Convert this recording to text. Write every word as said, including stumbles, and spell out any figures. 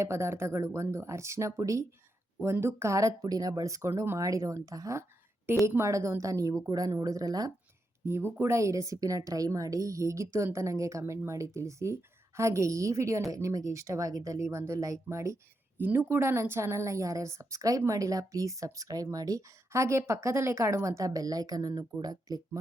ಪದಾರ್ಥಗಳು ಒಂದು ಅರಿಶಿನ ಪುಡಿ, ಒಂದು ಖಾರದ ಪುಡಿನ ಬಳಸ್ಕೊಂಡು ಮಾಡಿರುವಂತಹ ಹೇಗೆ ಮಾಡೋದು ಅಂತ ನೀವು ಕೂಡ ನೋಡಿದ್ರಲ್ಲ. ನೀವು ಕೂಡ ಈ ರೆಸಿಪಿನ ಟ್ರೈ ಮಾಡಿ ಹೇಗಿತ್ತು ಅಂತ ನನಗೆ ಕಮೆಂಟ್ ಮಾಡಿ ತಿಳಿಸಿ. ಹಾಗೆ ಈ ವಿಡಿಯೋ ನಿಮಗೆ ಇಷ್ಟವಾಗಿದ್ದಲ್ಲಿ ಒಂದು ಲೈಕ್ ಮಾಡಿ. ಇನ್ನೂ ಕೂಡ ನನ್ನ ಚಾನಲ್ನ ಯಾರ್ಯಾರು ಸಬ್ಸ್ಕ್ರೈಬ್ ಮಾಡಿಲ್ಲ, ಪ್ಲೀಸ್ ಸಬ್ಸ್ಕ್ರೈಬ್ ಮಾಡಿ. ಹಾಗೆ ಪಕ್ಕದಲ್ಲೇ ಕಾಣುವಂಥ ಬೆಲ್ಲೈಕನನ್ನು ಕೂಡ ಕ್ಲಿಕ್ ಮಾಡಿ.